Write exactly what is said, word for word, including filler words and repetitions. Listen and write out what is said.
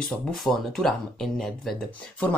A Buffon, Thuram e Nedved, formando